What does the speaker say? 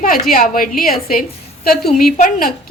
भाजी आवडली असेल तर तुम्ही पण नक्की.